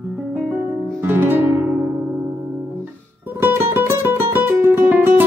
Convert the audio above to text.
(no speech)